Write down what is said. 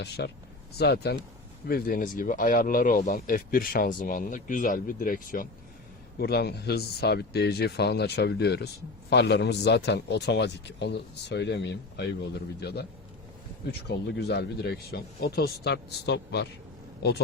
Arkadaşlar. Zaten bildiğiniz gibi ayarları olan F1 şanzımanlı güzel bir direksiyon. Buradan hız sabitleyici falan açabiliyoruz. Farlarımız zaten otomatik. Onu söylemeyeyim. Ayıp olur videoda. 3 kollu güzel bir direksiyon. Auto start stop var. Auto